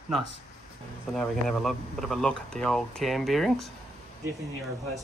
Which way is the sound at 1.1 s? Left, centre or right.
Centre.